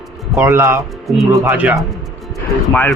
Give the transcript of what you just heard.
করলা কুমড়ো ভাজা। মায়ের।